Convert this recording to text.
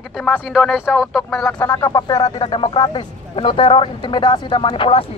Legitimasi Indonesia untuk melaksanakan Papera tidak demokratis, penuh teror, intimidasi, dan manipulasi.